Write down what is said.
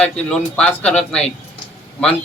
Loan pass करत नाही.